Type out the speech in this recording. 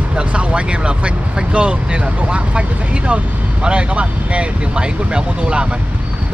Đằng sau của anh em là phanh phanh cơ nên là độ hãm phanh nó sẽ ít hơn. Và đây các bạn nghe tiếng máy Quân Béo Mô Tô làm này.